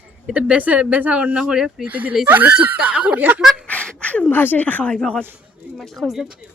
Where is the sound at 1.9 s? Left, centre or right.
Right.